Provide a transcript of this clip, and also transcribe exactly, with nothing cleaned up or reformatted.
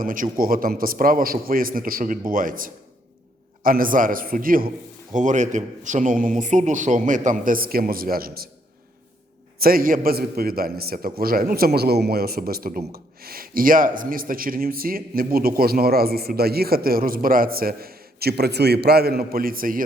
Чи в кого там та справа, щоб вияснити, що відбувається. А не зараз в суді говорити шановному суду, що ми там десь з кимось зв'яжемося. Це є безвідповідальність, я так вважаю. Ну, це, можливо, моя особиста думка. І я з міста Чернівці не буду кожного разу сюди їхати, розбиратися, чи працює правильно поліція, є.